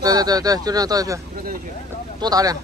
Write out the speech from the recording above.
对对对对，就这样倒下去，多打点。